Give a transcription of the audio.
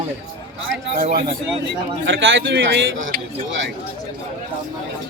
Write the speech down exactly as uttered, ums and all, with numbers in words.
काय वांधा? अरे काय तुम्ही बी?